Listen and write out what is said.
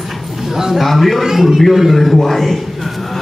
Ang Riol, Riol na rin buhay.